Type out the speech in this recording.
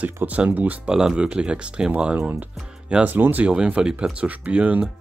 Prozent Boost ballert wirklich extrem rein und ja, es lohnt sich auf jeden Fall, die Pet zu spielen.